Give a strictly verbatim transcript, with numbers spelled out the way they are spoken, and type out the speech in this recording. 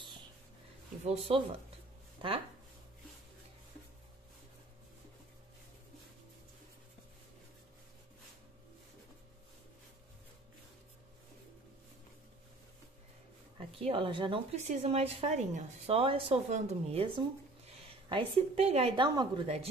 E vou sovando, tá? Aqui, ó, ela já não precisa mais de farinha, ó, só é sovando mesmo. Aí, se pegar e dar uma grudadinha,